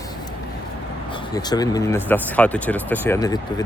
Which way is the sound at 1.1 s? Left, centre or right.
Centre.